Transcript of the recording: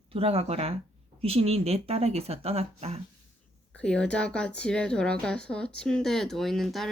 돌아가거라. 귀신이 네 딸에게서 떠났다. 그 여자가 집에 돌아가서 침대에 누워 있는 딸을.